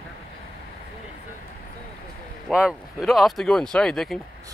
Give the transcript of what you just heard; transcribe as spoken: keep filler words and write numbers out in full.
Well, they don't have to go inside, they can.